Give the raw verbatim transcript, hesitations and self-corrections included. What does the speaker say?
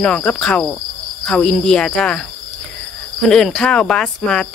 น้องกับข้าวข้าวอินเดียจ้า เพิ่นเอิ้นข้าวบาสมา